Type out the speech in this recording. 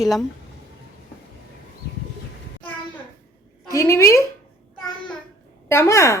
দিলাম। কি নিবি? টামা।